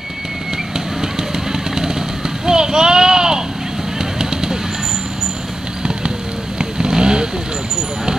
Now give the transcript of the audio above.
破门！